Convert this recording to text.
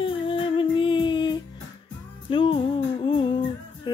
Ooh.